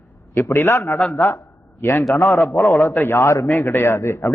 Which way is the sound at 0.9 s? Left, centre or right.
Centre.